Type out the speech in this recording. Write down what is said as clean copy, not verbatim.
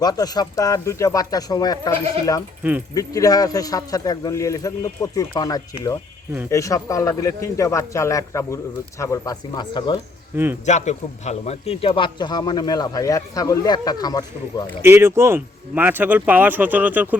গত সপ্তাহ দুইটা বাচ্চার সময় একটা দিছিলাম, বিক্রি হয়ে গেছে, সাথে সাথে একজন নিয়ে এসেছে, কিন্তু প্রচুর ফোন ছিল। এই সপ্তাহ আল্লাহ দিলে তিনটা বাচ্চা আল্লাহ একটা ছাগল পাচ্ছি, মা ছাগল, যাতে খুব ভালো, মানে তিনটা বাচ্চা হওয়া মানে মেলা ভাই, এক ছাগল দিয়ে একটা খামার শুরু করা যায়। এইরকম মা ছাগল পাওয়া সচরাচর খুব।